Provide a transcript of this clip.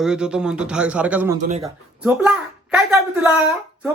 येतो तो म्हणतो, सारखाच म्हणतो नाही का, झोपला काय काय मी तुला झोप.